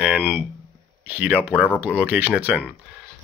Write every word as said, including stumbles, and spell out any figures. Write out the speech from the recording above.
and heat up whatever location it's in.